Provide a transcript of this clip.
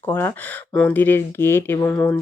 করা মন্দিরের গেট এবং।